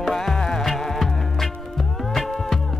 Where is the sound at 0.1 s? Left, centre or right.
Centre.